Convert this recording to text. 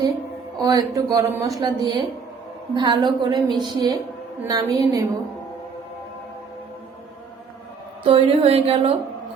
ও একটু গরম মশলা দিয়ে ভালো করে মিশিয়ে নামিয়ে নেব। তৈরি হয়ে গেল।